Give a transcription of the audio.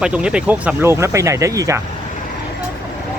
ไปตรงนี้ไปโคกสำโรงแล้วไปไหนได้อีกอ่ะ